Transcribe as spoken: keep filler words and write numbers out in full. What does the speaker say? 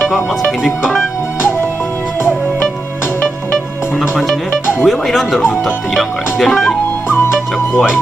か、まずペイントいくか。こんな感じね。上はいらんだろ、塗ったっていらんから。左左。じゃあ怖い。